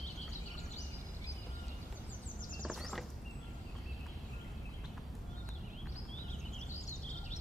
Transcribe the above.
(no speech)